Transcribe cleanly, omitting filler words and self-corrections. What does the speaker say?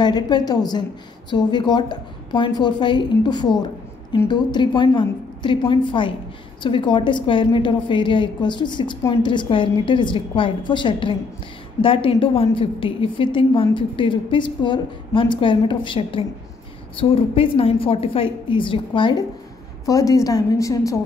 Divided by 1000. So we got 0.45 into 4 into 3.1 3.5. So we got a square meter of area equals to 6.3 square meter is required for shuttering. That into 150. If we think 150 rupees per 1 square meter of shuttering. So rupees 945 is required for these dimensions of.